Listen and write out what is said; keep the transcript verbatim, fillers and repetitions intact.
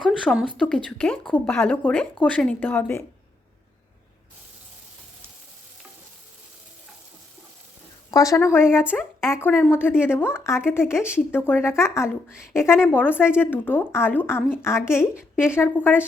এখন সমস্ত কিছুকে খুব ভালো করে কষে নিতে হবে। কষানো হয়ে গেছে। এখন এর মধ্যে দিয়ে দেবো আগে থেকে সিদ্ধ করে রাখা আলু। এখানে বড় সাইজের দুটো আলু আমি আগেই প্রেশার কুকারে।